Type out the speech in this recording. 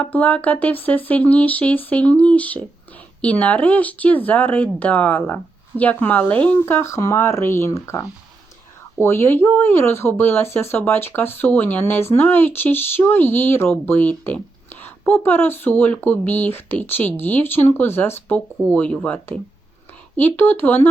Плакати все сильніше і сильніше, і нарешті заридала, як маленька хмаринка. Ой-ой-ой, розгубилася собачка Соня, не знаючи, що їй робити. По парасольку бігти чи дівчинку заспокоювати. І тут вона